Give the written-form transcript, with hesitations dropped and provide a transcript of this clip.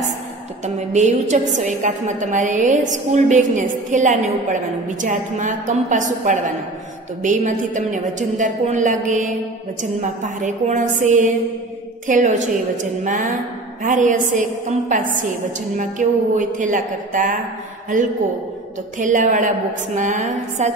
તો તમે બે ઉચકશો, એક હાથમાં તમારે સ્કૂલ બેગને, થેલાને ઉપાડવાનું, બીજા હાથમાં કંપાસ ઉપાડવાનો. તો બેમાંથી તમને વજનદાર કોણ લાગે? વજનમાં ભારે કોણ હશે? થેલો છે એ વજનમાં ભારે હશે. કંપાસ છે એ વજનમાં કેવો હોય? થેલા કરતાં હલકો. તો થેલાવાળા બોક્સમાં સાચું.